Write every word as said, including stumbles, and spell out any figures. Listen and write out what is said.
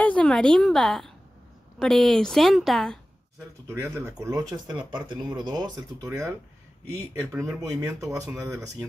De Marimba presenta. El tutorial de la colocha. Esta es la parte número dos del tutorial y el primer movimiento va a sonar de la siguiente.